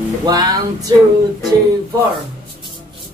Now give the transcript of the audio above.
1, 2, 3, 4.